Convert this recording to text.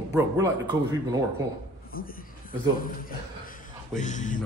Bro, we're like the coolest people in the world. Come on. Okay. Let's do it. Wait, you know.